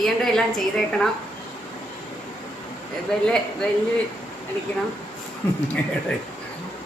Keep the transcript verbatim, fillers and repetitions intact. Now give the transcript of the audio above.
ചെയ്യേണ്ടതെല്ലാം ചെയ്തേക്കണം. Bell bell അടിക്കണം.